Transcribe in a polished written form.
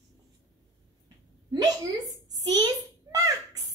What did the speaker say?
Mittens sees Max.